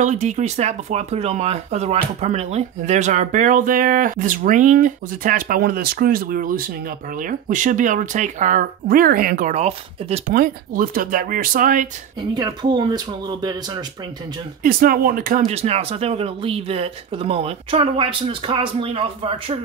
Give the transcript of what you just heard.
Really degrease that before I put it on my other rifle permanently. And there's our barrel there. This ring was attached by one of the screws that we were loosening up earlier. We should be able to take our rear handguard off at this point. Lift up that rear sight, and you gotta pull on this one a little bit. It's under spring tension. It's not wanting to come just now, so I think we're gonna leave it for the moment. Trying to wipe some of this Cosmoline off of our trigger